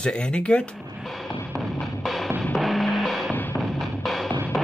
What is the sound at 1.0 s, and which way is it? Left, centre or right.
Music, centre.